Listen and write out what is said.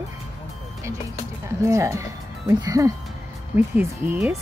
Andrew, you can do that. Yeah, with his ears.